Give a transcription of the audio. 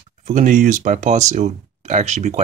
If we're going to use by parts, it would actually be quite